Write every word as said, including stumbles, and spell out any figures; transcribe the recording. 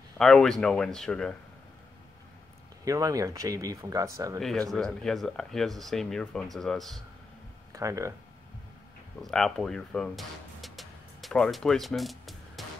I always know when it's Suga. He reminded me of J B from Got seven. He has the, he has the, he has the same earphones as us. Kinda. Those Apple earphones. Product placement.